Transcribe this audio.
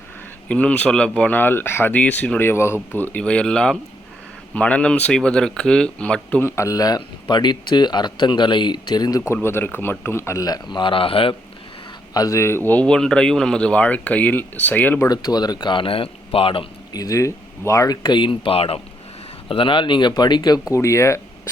இன்னும் சொல்லப்போனால் ஹதீஸினுடைய வகுப்பு, இவையெல்லாம் மனனம் செய்வதற்கு மட்டும் அல்ல, படித்து அர்த்தங்களை தெரிந்து கொள்வதற்கு மட்டும் அல்ல, மாறாக அது ஒவ்வொன்றையும் நமது வாழ்க்கையில் செயல்படுத்துவதற்கான பாடம். இது வாழ்க்கையின் பாடம். அதனால் நீங்கள் படிக்கக்கூடிய